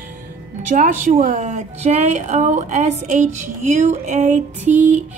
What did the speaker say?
Joshua, Joshuat.